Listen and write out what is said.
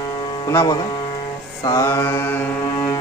पुन्हा बघा, सा.